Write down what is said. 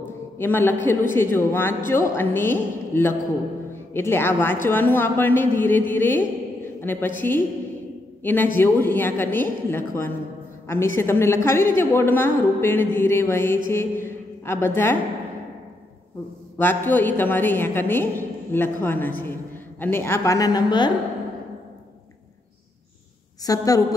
એમાં લખેલું છે જો, વાંચો અને લખો. એટલે આ વાંચવાનું આપણને ધીરે ધીરે અને પછી એના જેવું જ અહીંયા કને લખવાનું. આ મિસે તમને લખાવ્યું ને જે બોર્ડમાં, રૂપેણ ધીરે વહે છે, આ બધા વાક્યો એ તમારે અહીંયા કને લખવાના છે. અને આ પાના નંબર 17 ઉપર.